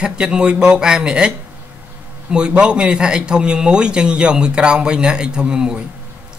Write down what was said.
ខិតជិត1បូក m នៃ x 1បូកមានន័យថា x ធំជាង1អញ្ចឹងយកមួយក្រោមវិញណា x ធំជាង1។